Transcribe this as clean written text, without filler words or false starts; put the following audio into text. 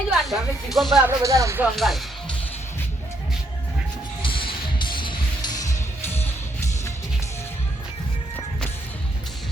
તમે શીખો ભાઈ, આપણે બધા રમશો અંગાત.